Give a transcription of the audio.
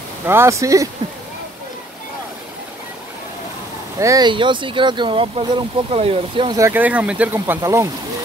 Ah, sí. Ey, yo sí creo que me va a perder un poco la diversión. ¿Será que dejan meter con pantalón?